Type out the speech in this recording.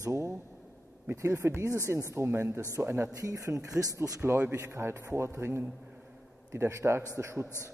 So mit Hilfe dieses Instrumentes zu einer tiefen Christusgläubigkeit vordringen, die der stärkste Schutz